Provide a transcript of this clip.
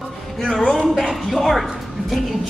And in our own backyards, we've taken